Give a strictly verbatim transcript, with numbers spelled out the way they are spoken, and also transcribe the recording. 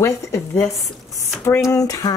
With this springtime.